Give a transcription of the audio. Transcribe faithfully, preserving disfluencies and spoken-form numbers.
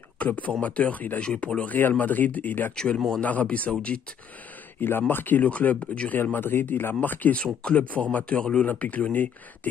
Club formateur, il a joué pour le Real Madrid, il est actuellement en Arabie Saoudite. Il a marqué le club du Real Madrid, il a marqué son club formateur, l'Olympique Lyonnais. Des